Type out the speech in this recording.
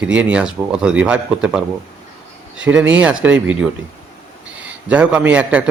ফিরিয়ে নিয়ে আসবো, অর্থাৎ রিভাইভ করতে পারবো, সেটা নিয়েই আজকের এই ভিডিওটি। যাই হোক, আমি একটা একটা